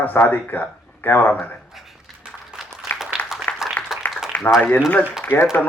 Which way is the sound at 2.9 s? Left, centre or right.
Left.